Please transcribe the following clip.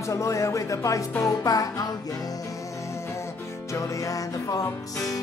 A lawyer with a baseball bat, oh yeah, Jolly and the Fox.